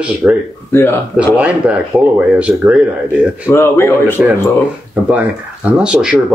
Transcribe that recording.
This is great. Yeah. This line pack pullaway is a great idea. Well, we always thought so. And buying, I'm not so sure about.